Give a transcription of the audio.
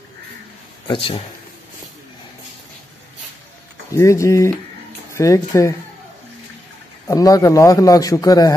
अच्छा, ये जी फेक थे। अल्लाह का लाख लाख शुक्र है।